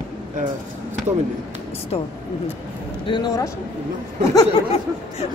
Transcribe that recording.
100 миллилитров. 100. Do you know Russian? No.